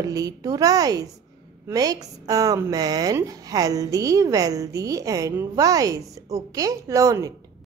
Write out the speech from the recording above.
Early to rise makes a man healthy, wealthy and wise. Okay, learn it.